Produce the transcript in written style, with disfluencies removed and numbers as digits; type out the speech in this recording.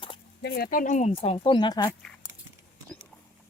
ยังเหลือต้นองุ่นสองต้นนะคะ